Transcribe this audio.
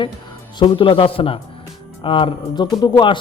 ছবি তোলা যাচ্ছে না। আর যতটুকু।